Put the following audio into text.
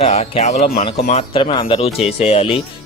కేవలం మనకు మాత్రమే అందరూ చేసేయాలి.